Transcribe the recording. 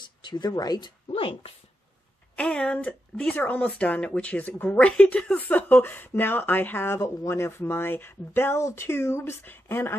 To the right length. And these are almost done, which is great. So now I have one of my bell tubes, and I